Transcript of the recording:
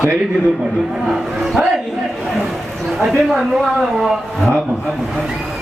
કરી દીધું મને. અભિમાન નો આવે હો. હા માં.